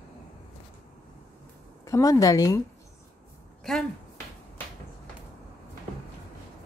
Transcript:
Come on, darling. Come.